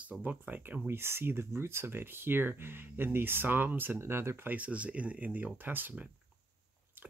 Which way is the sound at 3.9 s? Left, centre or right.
Right.